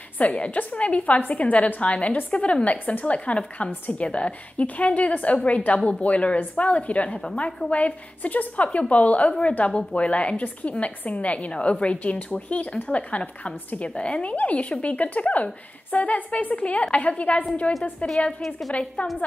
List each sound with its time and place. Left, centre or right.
0.2 s a woman's voice: left
18.7 s a woman's voice: left